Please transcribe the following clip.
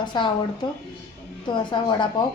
असा आवडतो तो असा वडापाव.